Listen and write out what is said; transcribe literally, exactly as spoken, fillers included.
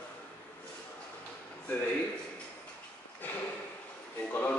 C D I en color.